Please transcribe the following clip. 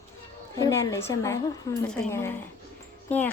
ให้แน่นเลยใช่ไหมมันเป็นยังไง เนี่ย